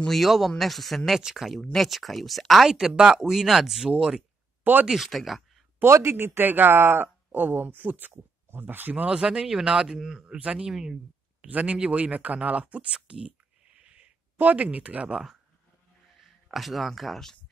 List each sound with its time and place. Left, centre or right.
0.1 s speech: centre
2.6 s speech: centre
4.8 s speech: centre
5.8 s speech: right
7.3 s speech: right
9.1 s speech: right
9.9 s speech: centre
10.2 s speech: right
10.7 s speech: centre
11.4 s speech: right
12.9 s whispering: right
14.3 s a sound: right
14.6 s speech: right
16.4 s speech: centre